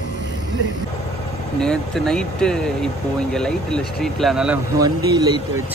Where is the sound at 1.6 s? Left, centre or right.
Centre.